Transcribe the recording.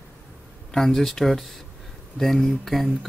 transistors, then you can